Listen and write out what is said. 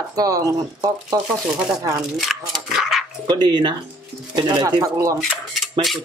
ก็สู่ภัตตาคาร ก็ดีนะ เป็นอะไรที่ ผักรวม ไม่